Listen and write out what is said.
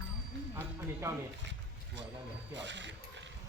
อันนี้เจ้านี่ ถ้วยเจ้านี่ แก้วเจ้านี่